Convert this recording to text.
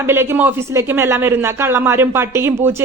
പറമ്പിലേക്കും ഓഫീസിലേക്കും എല്ലാം വരുന്ന കള്ളന്മാരും പട്ടിയും പൂച്ചയും.